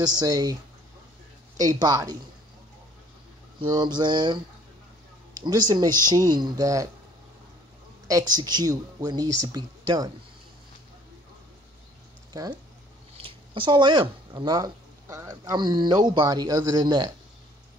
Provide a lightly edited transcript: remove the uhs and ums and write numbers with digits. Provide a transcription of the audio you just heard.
Just a body. You know what I'm saying? I'm just a machine that execute what needs to be done. Okay? That's all I am. I'm nobody other than that.